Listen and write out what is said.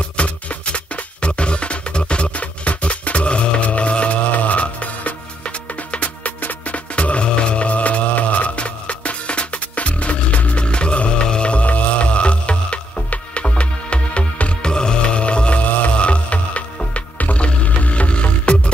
(no speech)